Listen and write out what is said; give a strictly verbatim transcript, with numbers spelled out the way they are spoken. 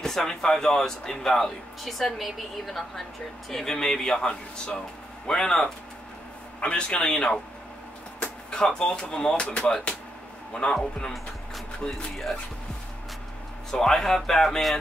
To seventy-five dollars in value. She said maybe even a hundred too. Even maybe a hundred. So we're gonna, I'm just gonna, you know, cut both of them open, but we're not opening them completely yet. So I have Batman.